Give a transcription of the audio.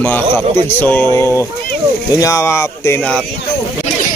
Mga kaptin, so yun nga mga kaptin, at.